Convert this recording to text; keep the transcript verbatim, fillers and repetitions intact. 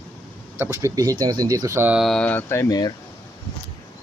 Tapos pipihitin natin dito sa timer.